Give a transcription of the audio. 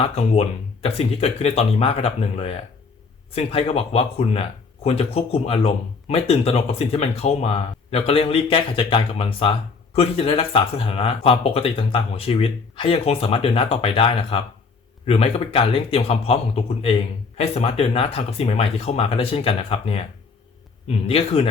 ากกังวลกับสิ่งที่เกิดขึ้นในตอนนี้มากระดับหนึ่งเลยอะ ซึ่งไพ่ก็บอกว่าคุณน่ะควรจะควบคุมอารมณ์ ไม่ตื่นตระหนกกับสิ่งที่มันเข้ามา แล้วก็เร่งรีบแก้ไขจัดการกับมันซะ เพื่อที่จะได้รักษาสถานะความปกติต่างๆของชีวิต ให้ยังคงสามารถเดินหน้าต่อไปได้นะครับ หรือไม่ก็เป็นการเร่งเตรียมความพร้อมของตัวคุณเอง ให้สามารถเดินหน้าทำกับสิ่งใหม่ๆที่เข้ามาก็ได้เช่นกันนะครับเนี่ย นี่ก็คือ